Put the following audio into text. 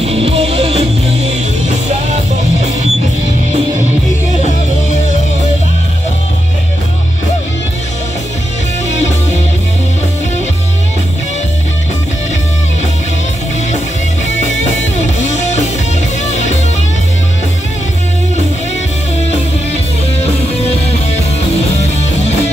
Woman, if you need a disciple, we could have a little revival. Take it off.